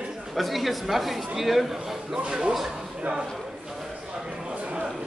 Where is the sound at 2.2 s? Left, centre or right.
Right.